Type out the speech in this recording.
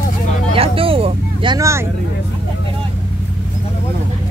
Ya estuvo, ya no hay.